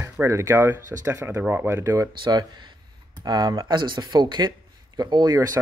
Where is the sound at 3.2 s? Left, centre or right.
Right.